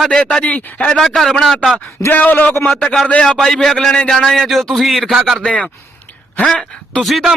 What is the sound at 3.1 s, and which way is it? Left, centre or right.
Speech, left.